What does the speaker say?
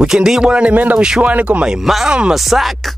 Weekend hii bwana, nimeenda ushuani kwa my mama Sak.